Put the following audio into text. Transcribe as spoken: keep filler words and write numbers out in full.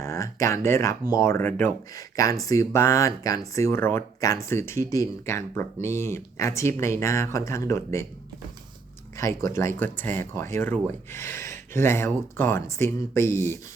การได้รับมรดก การซื้อบ้าน การซื้อรถ การซื้อที่ดิน การปลดหนี้ อาชีพในหน้าค่อนข้างโดดเด่น ใครกดไลค์กดแชร์ขอให้รวย แล้วก่อนสิ้นปี